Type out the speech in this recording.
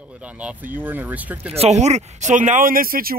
Unlawfully, you were in a restricted area. So now in this situation.